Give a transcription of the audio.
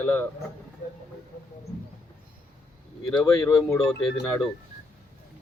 నెల 20, 23వ తేదీ నాడు.